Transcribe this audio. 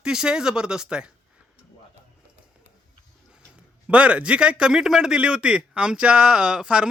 अतिशय जबरदस्त आहे. बरं, जी काही कमिटमेंट दिली होती आमच्या फार्मर.